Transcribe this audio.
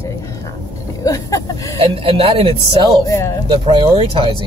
I have to do. And that in itself, the prioritizing.